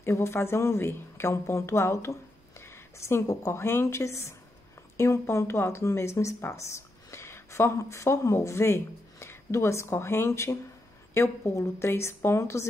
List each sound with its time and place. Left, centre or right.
0.0 s a woman's voice: left